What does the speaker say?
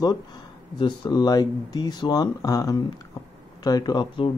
Just like this one, I'm try to upload.